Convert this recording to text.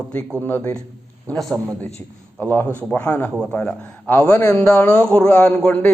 പ്രവർത്തിക്കുന്നതിനെ സംബന്ധിച്ച് അള്ളാഹു സുബ്ഹാനഹു വതആല അവൻ എന്താണ് ഖുർആൻ കൊണ്ട്